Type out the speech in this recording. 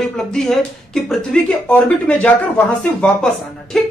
उपलब्धि है कि पृथ्वी के ऑर्बिट में जाकर वहां से वापस आना, ठीक।